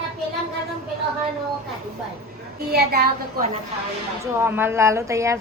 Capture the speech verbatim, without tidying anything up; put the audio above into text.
પેલા ગરમ પેલો હાનો કાઢી બાય. યાદ આવે કે કોના ખાવાનું. જો અમાર લાલો તૈયાર.